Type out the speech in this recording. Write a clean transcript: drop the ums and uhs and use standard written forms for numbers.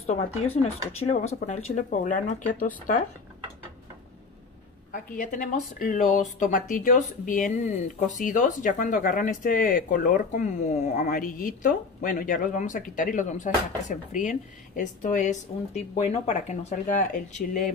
Tomatillos en nuestro chile, vamos a poner el chile poblano aquí a tostar. Aquí ya tenemos los tomatillos bien cocidos. Ya cuando agarran este color como amarillito, bueno, ya los vamos a quitar y los vamos a dejar que se enfríen. Esto es un tip bueno para que no salga el chile.